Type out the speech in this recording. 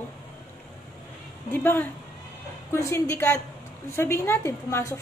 Di ba, kung sindikat, sabihin natin, pumasok.